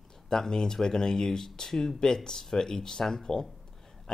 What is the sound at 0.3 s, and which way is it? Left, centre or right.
Speech, left.